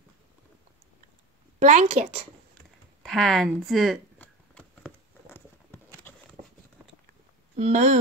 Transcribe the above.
Blanket. 毯子。 Moon.